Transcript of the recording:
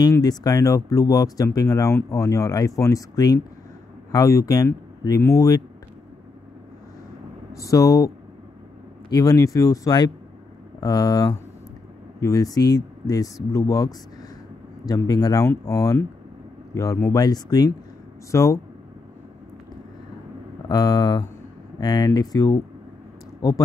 This kind of blue box jumping around on your iPhone screen, how you can remove it. So even if you swipe, you will see this blue box jumping around on your mobile screen. So and if you open